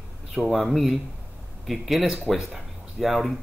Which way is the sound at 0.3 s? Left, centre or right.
Centre.